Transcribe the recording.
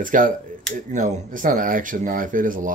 It's got, you know, it's not an action knife. It is a lot.